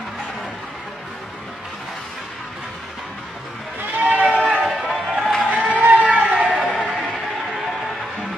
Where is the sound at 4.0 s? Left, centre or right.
Right.